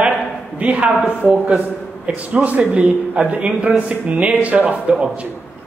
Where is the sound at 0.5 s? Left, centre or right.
Right.